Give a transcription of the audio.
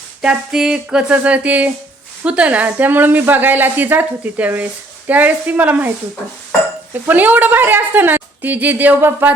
त्यात ती कचचं ते होतं ना, त्यामुळं मी बघायला ती जात होती त्यावेळेस. त्यावेळेस ती मला माहीत होतं. पण एवढं भारी असतं ना ती जी देवबाप्पा.